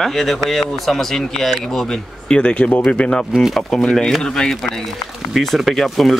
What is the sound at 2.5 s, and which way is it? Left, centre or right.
Speech, left.